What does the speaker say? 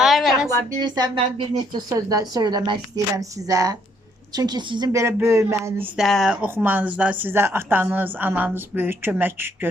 Uşaqlar, bilirsən, mən bir neçə sözlə söyləmək istəyirəm sizə. Çünki sizin belə böyüməyinizdə, oxumanızda sizə atanız, ananız böyük kömək.